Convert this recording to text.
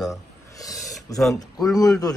우선 꿀물도.